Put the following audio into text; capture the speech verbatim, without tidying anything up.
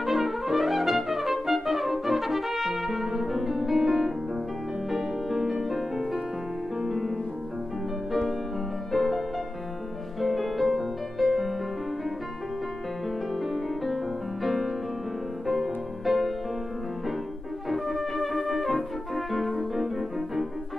(no speech)